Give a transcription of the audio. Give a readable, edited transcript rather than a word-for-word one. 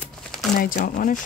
And I don't want to